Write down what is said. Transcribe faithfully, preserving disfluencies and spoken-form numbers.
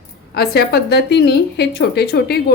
अशा पद्धतीने हे छोटे छोटे.